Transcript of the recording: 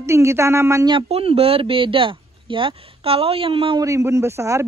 Tinggi tanamannya pun berbeda ya. Kalau yang mau rimbun besar